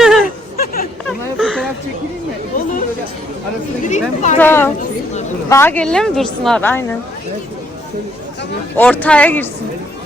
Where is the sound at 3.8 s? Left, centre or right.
Left.